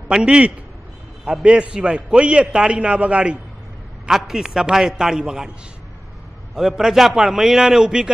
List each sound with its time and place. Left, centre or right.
0.1 s a man's voice: centre
4.1 s a man's voice: centre
6.5 s a man's voice: centre